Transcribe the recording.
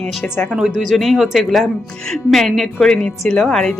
এসেছে। এখন ওই দুজনেই হচ্ছে এগুলা ম্যারিনেট করে নিচ্ছিল। আর এই।